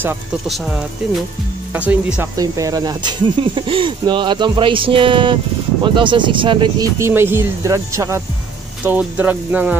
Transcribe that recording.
Sakto to sa atin, no? Kaso hindi sakto yung pera natin. No? At ang price niya, 1,680, may heel drag tsaka toe drag na nga.